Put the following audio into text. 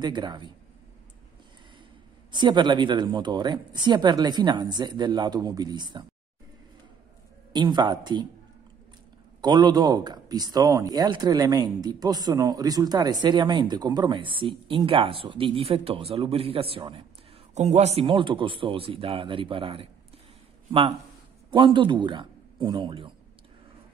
Gravi, sia per la vita del motore, sia per le finanze dell'automobilista. Infatti, collo d'oca, pistoni e altri elementi possono risultare seriamente compromessi in caso di difettosa lubrificazione, con guasti molto costosi da riparare. Ma quanto dura un olio?